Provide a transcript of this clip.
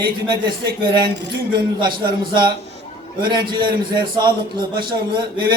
Eğitime destek veren bütün gönüldaşlarımıza, öğrencilerimize sağlıklı, başarılı ve